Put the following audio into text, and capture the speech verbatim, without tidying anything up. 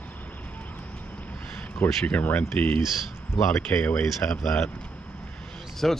Of course, you can rent these. A lot of K O As have that. So it's